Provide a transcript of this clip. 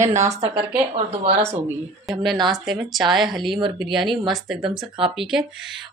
नाश्ता करके और दोबारा सो गई। हमने नाश्ते में चाय, हलीम और बिरयानी मस्त एकदम से खा पी के।